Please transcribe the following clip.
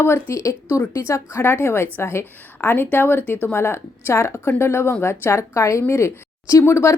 वरती एक तुरटीचा खडा ठेवायचा आहे आणि त्यावरती तुम्हाला 4 अखंड लवंगा, 4 काळी मिरे, चिमूटभर.